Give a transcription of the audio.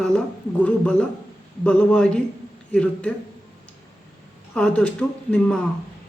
ಕಾಲ ಗುರುಬಲ ಬಲವಾಗಿ ಇರುತ್ತೆ. ಆದಷ್ಟು ನಿಮ್ಮ.